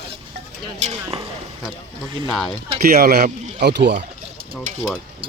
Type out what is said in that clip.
ครับบ่กินหลาย พี่เอาอะไรครับ เอาถั่ว เอาถั่ว